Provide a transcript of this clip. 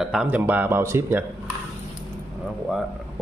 830 bao ship nha. Đó, quá.